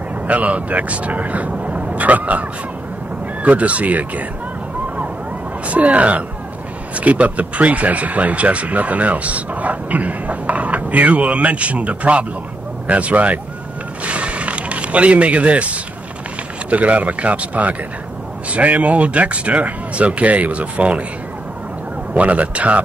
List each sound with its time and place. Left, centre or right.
0.3 s speech: right
3.4 s speech: right
5.7 s speech: right
14.0 s a sound: right
16.7 s speech: right
22.1 s speech: right